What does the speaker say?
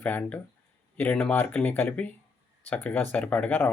Pant. ఈ రెండు మార్కుల్ని కలిపి చక్కగా సరిపడగా.